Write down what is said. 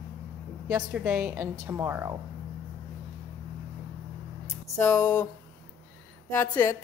Yesterday and tomorrow. So that's it.